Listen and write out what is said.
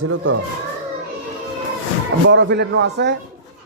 ছিল তো। বড় প্লেট নো আছে।